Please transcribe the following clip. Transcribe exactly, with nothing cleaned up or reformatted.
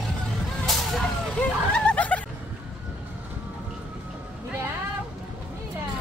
Mira, mira.